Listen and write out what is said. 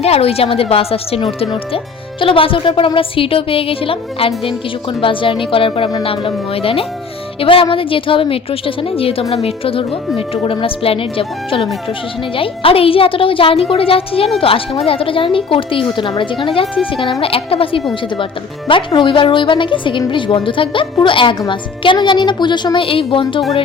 আর ওই যে আমাদের বাস আসছে নড়তে নড়তে। চলো বাসে ওঠার পর আমরা সিটও পেয়ে গেছিলাম। অ্যান্ড then কিছুক্ষণ বাস জার্নি করার পর আমরা নামলাম ময়দানে। এবার আমাদের যেতে হবে মেট্রো স্টেশনে, যেহেতু আমরা মেট্রো ধরবো, মেট্রো করে আমরা এসপ্ল্যানেড যাবো। চলো মেট্রো স্টেশনে যাই। আর এই যে এতটা জার্নি করে যাচ্ছি জানো তো, আজকে আমাদের এতটা জার্নি করতেই হতো না। আমরা যেখানে যাচ্ছি সেখানে আমরা একটা বাসেই পৌঁছাতে পারতাম, বাট রবিবার রবিবার নাকি সেকেন্ড ব্রিজ বন্ধ থাকবে পুরো এক মাস। কেন জানি না পুজোর সময় এই বন্ধ করে।